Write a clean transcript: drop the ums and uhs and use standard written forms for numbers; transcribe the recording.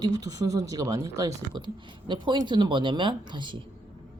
어디부터 순서인지가 많이 헷갈릴 수 있거든. 근데 포인트는 뭐냐면 다시.